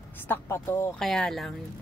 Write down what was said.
Stock pa to, kaya lang.